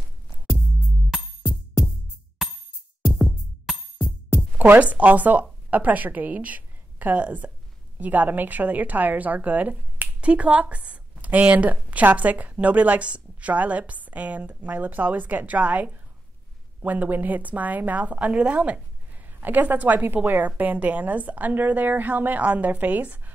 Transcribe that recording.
Of course, also a pressure gauge, because you got to make sure that your tires are good. T-clocks and chapstick. Nobody likes dry lips, and my lips always get dry when the wind hits my mouth under the helmet. I guess that's why people wear bandanas under their helmet on their face.